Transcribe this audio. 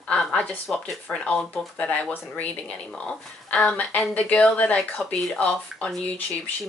I just swapped it for an old book that I wasn't reading anymore. And the girl that I copied off on YouTube, she